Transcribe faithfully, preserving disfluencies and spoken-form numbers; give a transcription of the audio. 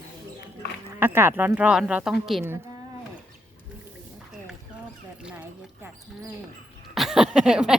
อากาศร้อนๆ เราต้องกิน ได้ แล้วแต่ชอบแบบไหนจะจัดให้